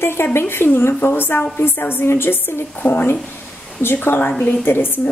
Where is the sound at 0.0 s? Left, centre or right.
Left.